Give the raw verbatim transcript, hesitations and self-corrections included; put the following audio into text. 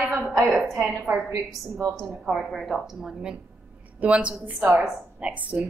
Five of, out of ten of our groups involved in Record were Adopt a Monument. The ones with the stars next to them.